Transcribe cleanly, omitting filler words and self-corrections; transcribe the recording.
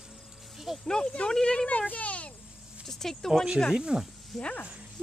No, don't eat anymore. Just take the one you got. She's eating one. Yeah.